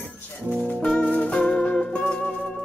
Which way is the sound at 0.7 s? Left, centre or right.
Left.